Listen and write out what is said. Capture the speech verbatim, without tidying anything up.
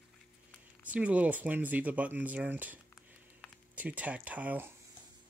Seems a little flimsy, the buttons aren't too tactile.